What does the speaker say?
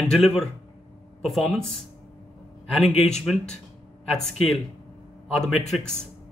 And deliver performance and engagement at scale are the metrics.